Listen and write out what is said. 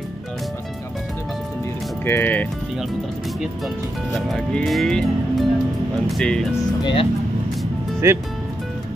Kalau dipasin kampas itu masuk sendiri. Oke. Tinggal putar sedikit, kunci. Putar lagi. Kunci. Yes. Oke ya. Sip.